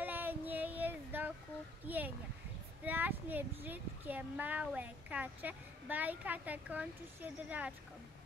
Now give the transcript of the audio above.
Nie jest do kupienia. Strasznie brzydkie małe kacze, bajka ta kończy się draczką.